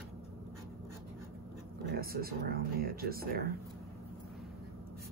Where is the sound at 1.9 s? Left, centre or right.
Right.